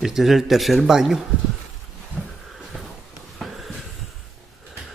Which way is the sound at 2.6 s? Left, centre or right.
Centre.